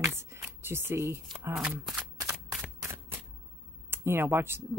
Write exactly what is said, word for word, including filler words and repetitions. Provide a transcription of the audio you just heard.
To see, um, you know, watch.